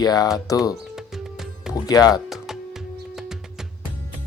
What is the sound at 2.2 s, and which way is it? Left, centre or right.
Music, centre.